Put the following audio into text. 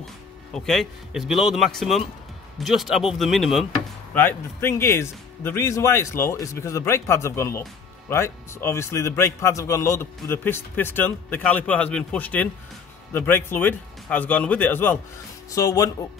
Okay, it's below the maximum, just above the minimum, right? The thing is, the reason why it's low is because the brake pads have gone low, right? So obviously the brake pads have gone low, the piston, the caliper has been pushed in, the brake fluid has gone with it as well. So when